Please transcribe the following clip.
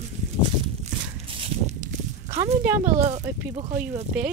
Comment down below if people call you a bitch.